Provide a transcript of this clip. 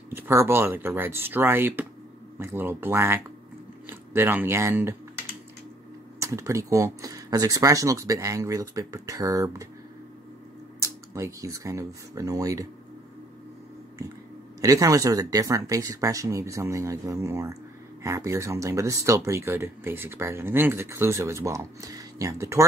It's purple, has like the red stripe, like a little black bit on the end. It's pretty cool. His expression looks a bit angry, looks a bit perturbed. Like he's kind of annoyed. I do kind of wish there was a different face expression, maybe something like a little more happy or something, but this is still pretty good face expression. I think it's exclusive as well. Yeah, the